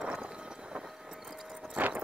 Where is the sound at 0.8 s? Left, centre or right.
Centre.